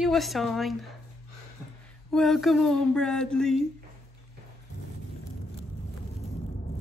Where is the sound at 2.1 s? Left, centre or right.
Centre.